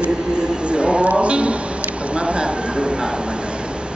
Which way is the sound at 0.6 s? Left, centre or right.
Right.